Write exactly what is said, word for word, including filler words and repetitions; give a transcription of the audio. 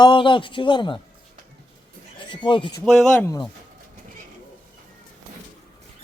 Orada küçüğü var mı? Küçük boyu, küçük boyu var mı bunun?